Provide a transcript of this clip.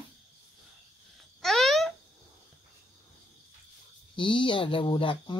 Ih, ada budak.